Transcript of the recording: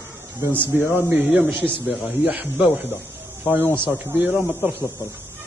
تبان صبيغه، mais هي ماشي صبيغه، هي حبه وحده، faïence كبيرة من الطرف للطرف.